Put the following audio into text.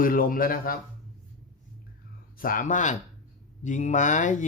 ปืนลมแล้วนะครับ สามารถ ยิงไม้